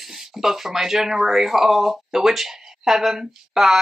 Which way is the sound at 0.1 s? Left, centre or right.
Centre.